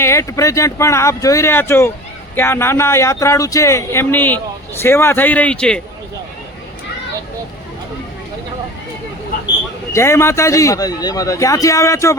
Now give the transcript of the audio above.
At present પણ આપ જોઈ રહ્યા છો કે આ નાના યાત્રાળુ છે, એમની સેવા થઈ રહી છે. જય માતાજી. જય માતાજી. ક્યાંથી આવ્યા છો?